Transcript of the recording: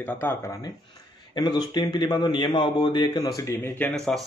කතා කරන්නේ. එම දෘෂ්ටීන් පිළිබඳව නියම අවබෝධයක නොසිටීම. ඒ කියන්නේ.